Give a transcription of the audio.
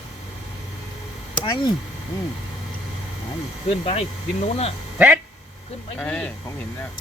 ไอ้ ขึ้นไปริมนู้นน่ะ เสร็จ ขึ้นไป เอ้ยผมเห็นแล้ว